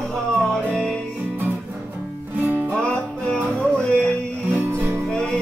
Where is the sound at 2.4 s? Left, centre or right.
Right.